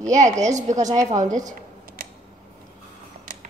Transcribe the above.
Yeah, it is, because I found it.